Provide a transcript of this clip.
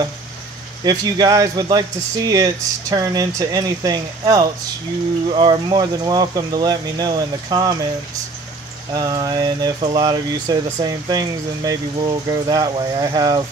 If you guys would like to see it turn into anything else, you are more than welcome to let me know in the comments. And if a lot of you say the same things, then maybe we'll go that way. I have